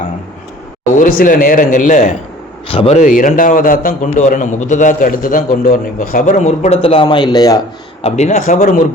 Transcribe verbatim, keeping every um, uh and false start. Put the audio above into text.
ஒரு சில நேரங்களில் ஹபரு இரண்டாவதாக தான் கொண்டு வரணும், முப்ததாக்கு அடுத்து தான் கொண்டு வரணும். இப்போ ஹபரை முற்படுத்தலாமா இல்லையா அப்படின்னா ஹபர் முற்ப.